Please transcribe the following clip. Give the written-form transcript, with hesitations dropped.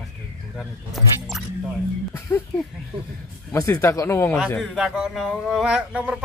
Mas, hiburan hiburan ini tok. Mesti ditakokno wong, Mas, ya. Pasti ditakokno nomor.